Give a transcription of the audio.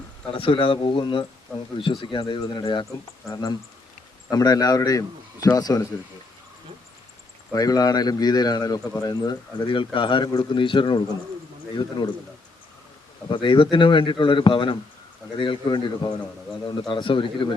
തടസ്സമില്ലാതെ പോകുമെന്ന് നമുക്ക് വിശ്വസിക്കാൻ ദൈവത്തിനിടയാക്കും. കാരണം നമ്മുടെ എല്ലാവരുടെയും വിശ്വാസം അനുസരിച്ച് ബൈബിളാണേലും ഗീതയിലാണേലും ഒക്കെ പറയുന്നത് അഗതികൾക്ക് ആഹാരം കൊടുക്കുന്ന ഈശ്വരന് കൊടുക്കുന്ന, ദൈവത്തിന് കൊടുക്കുന്ന. അപ്പോൾ ദൈവത്തിന് വേണ്ടിയിട്ടുള്ളൊരു ഭവനം അഗതികൾക്ക് വേണ്ടിയൊരു ഭവനമാണ്. അതുകൊണ്ട് തടസ്സം ഒരിക്കലും.